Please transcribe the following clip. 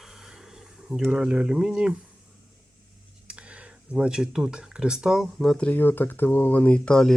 Дюраль алюміній. Значить, тут кристал натрій йод активований, талій.